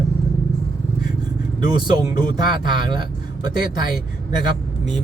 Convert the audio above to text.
ดูทรงดูท่าทางแล้ว ประเทศไทยนะครับมี